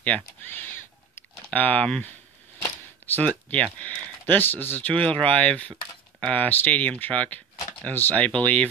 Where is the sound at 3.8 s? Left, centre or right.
Left.